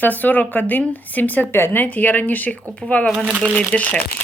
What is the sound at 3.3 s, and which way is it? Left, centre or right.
Speech, right.